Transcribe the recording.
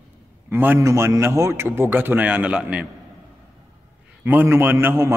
Mannu mannaho cubbo gatona yaanna la'neemmo. Mannu mannaho.